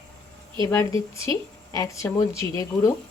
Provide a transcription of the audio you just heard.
এবার দিচ্ছি 1 চামচ জিরে গুঁড়ো।